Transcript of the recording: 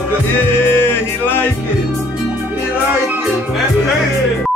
Yeah, he like it. He like it. That's crazy.